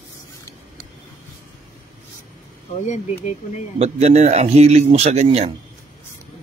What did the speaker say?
O yan, bigay ko na yan. Ba't ganyan? Ang hilig mo sa ganyan?